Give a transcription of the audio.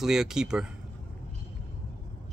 A keeper.